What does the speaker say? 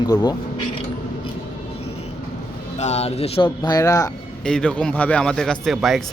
করব। আর যেসব ভাইরা এইরকমভাবে আমাদের কাছ থেকে বাইক।